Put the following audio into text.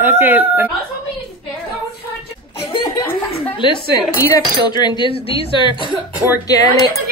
Okay. I was hoping it's barrel. Listen, eat up, children. These are organic.